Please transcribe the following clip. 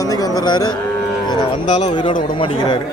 சந்தைக்கு வந்துடுறாரு. வந்தாலும் உயிரோட விட மாட்டேங்கிறாரு.